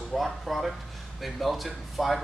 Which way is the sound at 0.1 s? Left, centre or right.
Centre.